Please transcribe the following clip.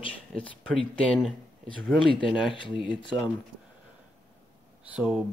It's pretty thin. It's really thin actually. It's so.